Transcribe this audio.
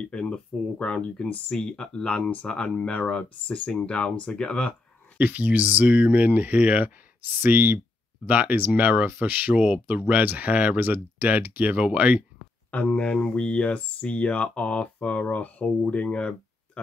In the foreground, you can see Atlanta and Mera sitting down together. If you zoom in here, see, that is Mera for sure. The red hair is a dead giveaway. And then we see Arthur holding a